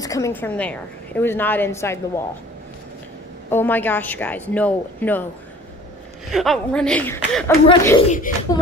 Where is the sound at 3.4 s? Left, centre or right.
Centre.